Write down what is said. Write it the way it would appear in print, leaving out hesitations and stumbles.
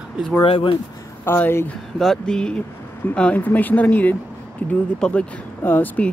Is where I went. I got the information that I needed to do the public speech.